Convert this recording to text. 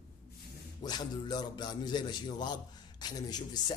والحمد لله رب العالمين. زي ما شايفين بعض إحنا بنشوف السقف.